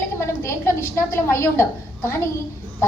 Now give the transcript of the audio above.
మనం దేంట్లో నిష్ణాతులం అయ్యి ఉండం, కానీ.